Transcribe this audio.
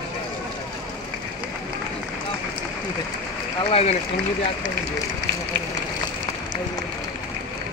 আল্লাহ জানে কোন যদি আটকা।